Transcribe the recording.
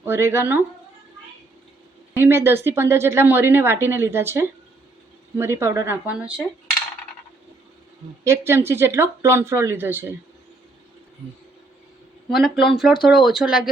Oregano. અહીં મેં 10થી 15 જેટલા મરીને વાટીને લીધા છે. મરી પાવડર નાખવાનો છે. 1 ચમચી જેટલો કોર્નફ્લોર લીધો છે. મને કોર્નફ્લોર થોડો ઓછો લાગ્યો.